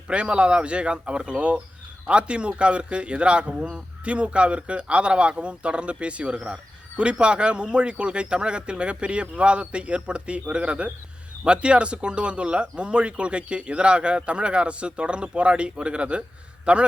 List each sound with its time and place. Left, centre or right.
0.1 s speech: right